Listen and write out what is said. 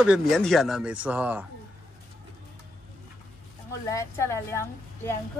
特别腼腆的，每次哈。然后再来两个。